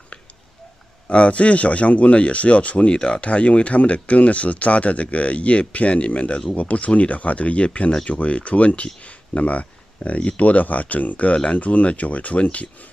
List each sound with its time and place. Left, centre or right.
1.0 s speech: left